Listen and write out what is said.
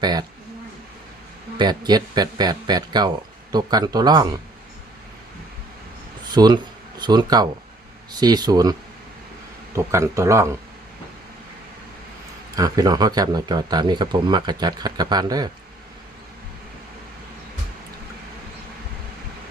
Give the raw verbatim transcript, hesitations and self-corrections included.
แปด แปดเจ็ดแปดแปดแปดเก้าตัวกันตัวร่อง ศูนย์ศูนย์เก้า สี่ศูนย์ ตัวกันตัวร่อง อ่ะพี่น้องเขาแคปหน้าจอตามนี้ครับผมมากระจัดขัดกระพานเด้อ